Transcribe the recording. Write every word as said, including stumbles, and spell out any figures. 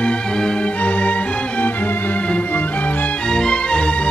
(no speech)